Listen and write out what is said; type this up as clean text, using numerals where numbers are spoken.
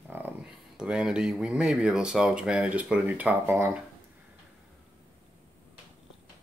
The vanity, we may be able to salvage vanity, just put a new top on.